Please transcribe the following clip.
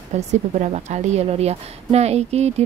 bersih beberapa kali ya, Lur, ya. Nah, iki di.